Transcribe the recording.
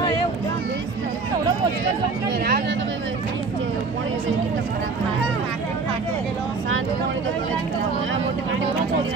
સાંજ.